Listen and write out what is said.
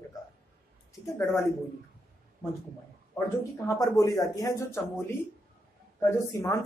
प्रकार, ठीक है, गढ़वाली बोली का मंच कुमाऊं, और जो कि कहाँ पर बोली जाती है, जो चमोली का जो सीमांत।